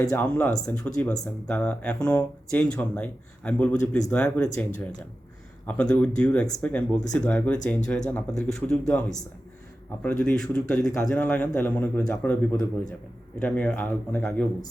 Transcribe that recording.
এই যে আমলা আছেন, সচিব আছেন, তারা এখনও চেঞ্জ হন নাই। আমি বলবো যে প্লিজ দয়া করে চেঞ্জ হয়ে যান। আপনাদের with due respect আমি বলতেছি, দয়া করে চেঞ্জ হয়ে যান। আপনাদেরকে সুযোগ দেওয়া হয়েছে, আপনারা যদি এই সুযোগটা যদি কাজে না লাগান তাহলে মনে করেন যে আপনারা বিপদে পড়ে যাবেন। এটা আমি আর অনেক আগেও বলছি।